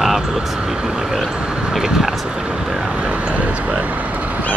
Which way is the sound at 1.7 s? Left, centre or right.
Centre.